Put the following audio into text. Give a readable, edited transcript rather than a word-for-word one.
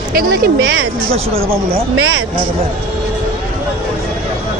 এগুলো কি ম্যাচ? 400 টাকা পাবো না। ম্যাচ। হ্যাঁ।